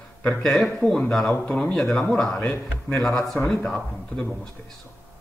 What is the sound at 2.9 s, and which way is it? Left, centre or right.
Speech, centre.